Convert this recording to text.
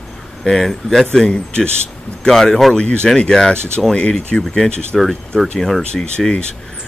And that thing just got it hardly used any gas. It's only 80 cubic inches, 1300 cc's.